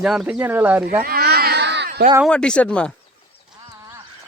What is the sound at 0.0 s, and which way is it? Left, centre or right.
Speech, centre.